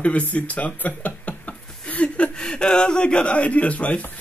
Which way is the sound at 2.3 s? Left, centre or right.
Centre.